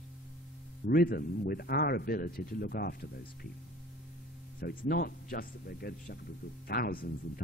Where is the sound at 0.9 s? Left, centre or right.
Left.